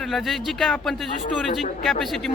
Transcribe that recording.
जी काय आपण त्याची स्टोरेजिंग कॅपॅसिटी.